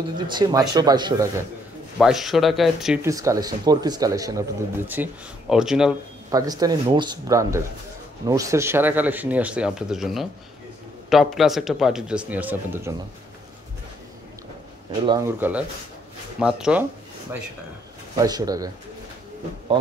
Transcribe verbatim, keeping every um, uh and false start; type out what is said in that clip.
দিচ্ছি মাত্র বাইশশো টাকায়। বাইশশো টাকায় three piece collection, four piece collection আপনাদের দিচ্ছি। অরিজিনাল পাকিস্তানি নোটস ব্র্যান্ডের নোটসের সেরা কালেকশন নিয়ে আসছে আপনাদের জন্য। টপ ক্লাস একটা পার্টি ড্রেস নিয়ে আসছে আপনাদের জন্য। এগুলো আঙ্গুর কালার, মাত্র বাইশশো টাকা। বাইশশো টাকায়।